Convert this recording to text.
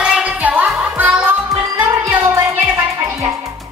Ikut jawab, kalau bener jawabannya dapat hadiah.